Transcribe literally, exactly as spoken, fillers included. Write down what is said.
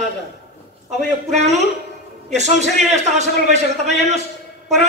अब यो पुरानो यो संसदीय व्यवस्था असफल भइसक्यो। तपाईँ हेर्नुहोस्।